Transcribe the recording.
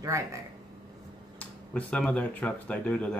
Drive there. With some of their trucks, they do that.